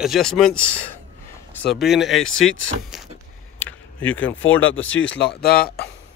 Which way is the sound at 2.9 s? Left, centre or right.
Centre.